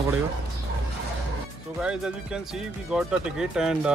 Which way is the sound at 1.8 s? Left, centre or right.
Centre.